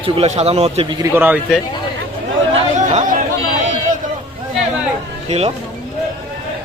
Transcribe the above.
লিচুগুলো সাজানো হচ্ছে, বিক্রি করা হয়েছে। হ্যাঁ? কি হলো?